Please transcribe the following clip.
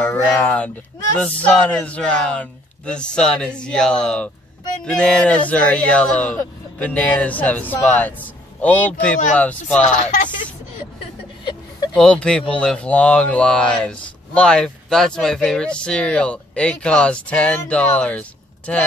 Round. The sun is round. The sun is yellow. Bananas are yellow. Bananas have spots. Old people have spots. Old people live long lives. Life, that's my favorite cereal. It costs $10.